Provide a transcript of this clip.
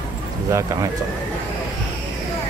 就是要赶快走。